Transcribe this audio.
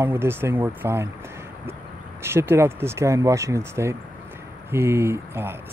With this thing, worked fine. Shipped it out to this guy in Washington State. He